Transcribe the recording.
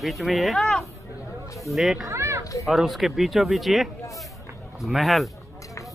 बीच में ये लेक और उसके बीचों बीच ये महल।